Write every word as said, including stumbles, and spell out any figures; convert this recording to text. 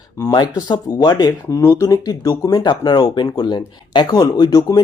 Microsoft ওয়ার্ডের নতুন একটি ডকুমেন্ট আপনারা ওপেন করলেন। এখন ওই ডকুমেন্ট।